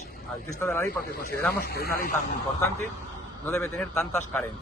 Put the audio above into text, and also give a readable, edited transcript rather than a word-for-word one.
Al texto de la ley porque consideramos que una ley tan importante no debe tener tantas carencias.